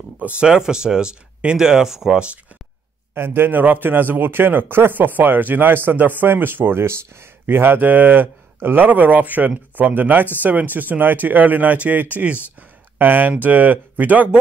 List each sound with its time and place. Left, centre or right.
0.4 s speech: centre
3.2 s a man's voice: right